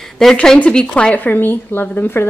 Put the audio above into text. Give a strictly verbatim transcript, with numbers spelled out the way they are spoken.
They're trying to be quiet for me. Love them for that.